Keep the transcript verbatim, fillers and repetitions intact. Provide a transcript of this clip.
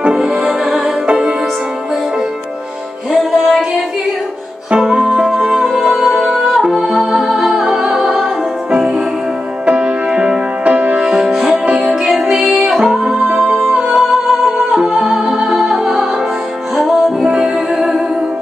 When I lose, I'm winning, and I give you all of me, and you give me all of you.